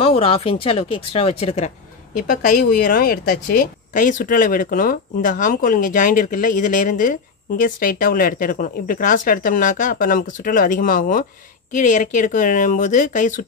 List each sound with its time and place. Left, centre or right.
0.0 s speech: left